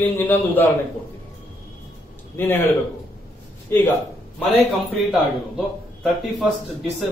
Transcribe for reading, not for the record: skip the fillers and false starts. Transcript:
ನಿಮ್ಗೆ ಇನ್ನೊಂದು ಉದಾಹರಣೆ ಕೊಡ್ತೀನಿ, ನೀನೇ ಹೇಳಬೇಕು. ಈಗ ಮನೆ ಕಂಪ್ಲೀಟ್ ಆಗಿರೋದು 31 ಡಿಸೆಂಬರ್.